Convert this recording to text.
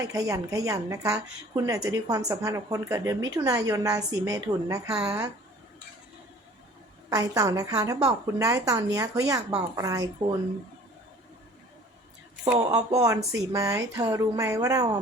ขยันขยันนะคะ คุณอาจจะมีความสัมพันธ์กับคนเกิดเดือนมิถุนายนราศีเมถุนนะคะ ไปต่อนะคะ ถ้าบอกคุณได้ตอนนี้เขาอยากบอกอะไรคุณ Four of Wands สี่ไม้ เธอรู้ไหมว่าเรา